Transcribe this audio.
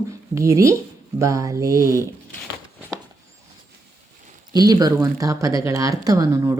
ಗಿರಿಬಾಲೆ. ಇಲ್ಲಿ ಬರುವಂತಹ ಪದಗಳ ಅರ್ಥವನ್ನು ನೋಡುವ.